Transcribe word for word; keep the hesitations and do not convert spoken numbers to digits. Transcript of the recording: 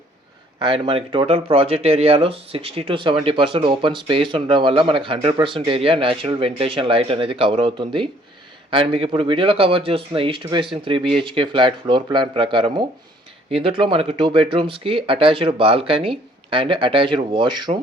And మనకి total project ఏరియాలో sixty to seventy percent open space ఉండడం వల్ల మనకి hundred percent area natural ventilation light అనేది కవర్ అవుతుంది. అండ్ మీకు ఇప్పుడు వీడియోలో కవర్ చేస్తున్న east facing three B H K flat floor plan ప్రకారము ఇందులో మనకు two బెడ్రూమ్స్కి attached balcony and attached washroom.